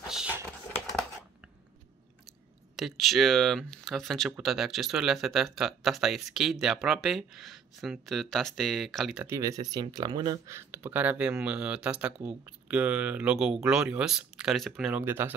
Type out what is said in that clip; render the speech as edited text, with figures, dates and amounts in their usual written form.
Deci, o să încep cu toate accesoriile. Asta e tasta Escape de aproape. Sunt taste calitative, se simt la mână. După care avem tasta cu logo-ul Glorious, care se pune în loc de tasta.